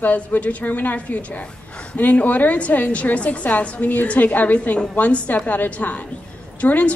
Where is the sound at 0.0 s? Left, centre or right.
Left.